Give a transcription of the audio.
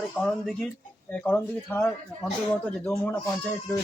করণদিঘি থানার অন্তর্গত যে দোমোহনা পঞ্চায়েত রয়েছে।